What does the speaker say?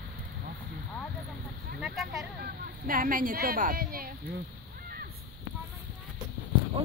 Meg kell kerülni? Nem, menj tovább. Jó.